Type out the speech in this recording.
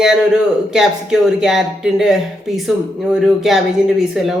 ഞാനൊരു ക്യാപ്സിക്കോ ഒരു ക്യാരറ്റിന്റെ പീസും ഒരു ക്യാബേജിന്റെ പീസും എല്ലാം.